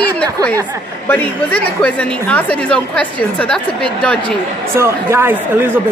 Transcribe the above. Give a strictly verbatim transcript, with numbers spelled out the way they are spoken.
In the quiz, but he was in the quiz and he answered his own question, so that's a bit dodgy. So guys, Elizabeth.